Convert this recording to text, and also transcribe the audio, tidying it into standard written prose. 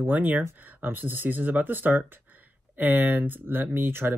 1 year, since the season's about to start, and let me try to